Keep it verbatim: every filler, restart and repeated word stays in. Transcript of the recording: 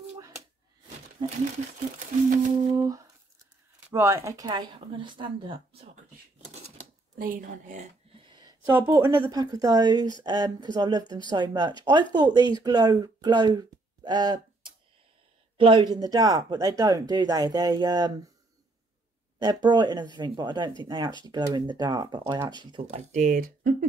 Let me just get some more. Right, okay, I'm going to stand up so I can lean on here. So I bought another pack of those um, because I love them so much. I thought these glow, glow, uh, glowed in the dark, but they don't, do they? They, um, they're bright and everything, but I don't think they actually glow in the dark. But I actually thought they did.